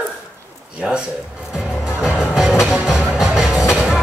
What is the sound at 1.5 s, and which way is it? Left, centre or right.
Music, centre.